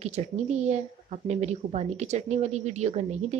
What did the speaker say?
की चटनी ली है। आपने मेरी खुबानी की चटनी वाली वीडियो अगर नहीं देखी।